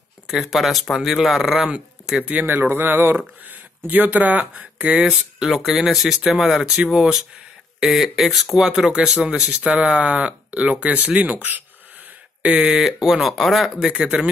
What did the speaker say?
que es para expandir la RAM que tiene el ordenador, y otra que es lo que viene el sistema de archivos ext4, que es donde se instala lo que es Linux. Bueno, ahora de que termine.